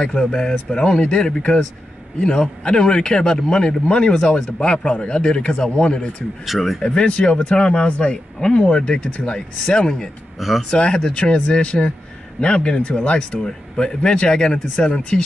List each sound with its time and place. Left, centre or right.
0.0 s a man's voice: centre
6.4 s speech: centre
6.8 s speech: centre